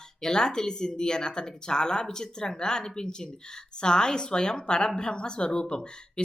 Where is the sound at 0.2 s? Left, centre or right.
Left.